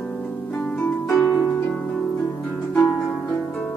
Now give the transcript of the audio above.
(no speech)